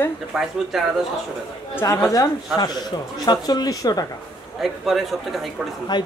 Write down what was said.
এটা প্রাইস পড়বে 4700 টাকা। 4700, 4700 টাকা। একবারে সব থেকে high quality. High.